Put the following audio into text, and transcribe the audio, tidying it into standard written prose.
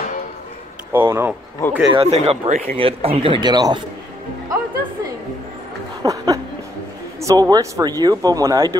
Oh no. Okay, I think I'm breaking it. I'm gonna get off. Oh, it does sing. So it works for you, but when I do